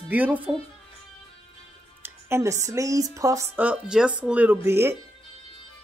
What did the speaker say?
Beautiful. And the sleeves puffs up just a little bit.